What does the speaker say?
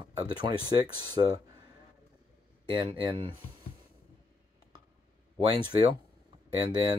of the 26 in Waynesville, and then